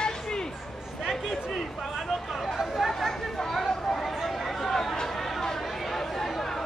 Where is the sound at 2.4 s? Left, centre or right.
Centre.